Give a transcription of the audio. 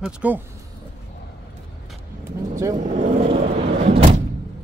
Let's go. Tail.